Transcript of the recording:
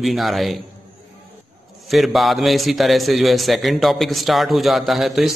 भी ना रहे। फिर बाद में इसी तरह से जो है second topic start हो जाता है। तो इस